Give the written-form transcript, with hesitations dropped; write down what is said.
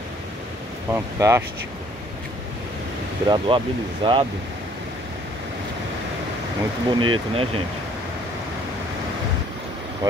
Fantástico. Graduabilizado. Muito bonito, né, gente?